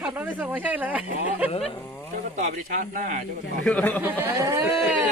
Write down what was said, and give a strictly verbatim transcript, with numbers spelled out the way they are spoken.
ขับรถไปส่งไม่ใช่เหรอ อ๋อเออเจ้าก็ตอบไปชาติหน้าเจ้าก็ตอบ เออ